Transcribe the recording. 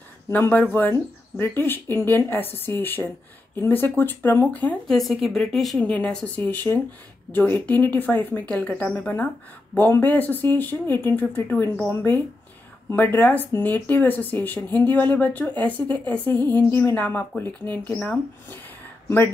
Number 1, British Indian Association. इनमें से कुछ प्रमुख हैं, जैसे कि British Indian association जो 1885 में कलकत्ता में बना, Bombay Association 1852 in Bombay, Madras Native Association. Hindi वाले बच्चों ऐसे के ऐसे ही हिंदी में नाम आपको लिखने इनके नाम।